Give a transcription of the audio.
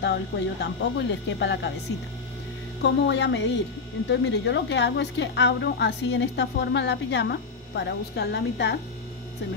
El cuello tampoco y les quepa la cabecita. ¿Cómo voy a medir? Entonces, mire, yo lo que hago es que abro así en esta forma la pijama para buscar la mitad. Se me